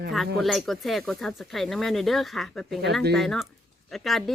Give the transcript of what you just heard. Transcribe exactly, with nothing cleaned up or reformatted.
ฝากกดไลค์กดแชร์กด subscribe น้องแมวหน่อยเด้อค่ะ ไปเป็นกำลังใจเนาะอากาศดี